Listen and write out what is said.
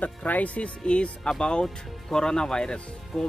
The crisis is about coronavirus,